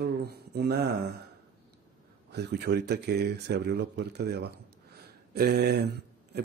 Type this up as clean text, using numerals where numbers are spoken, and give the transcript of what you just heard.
Una... Se escuchó ahorita que se abrió la puerta de abajo. He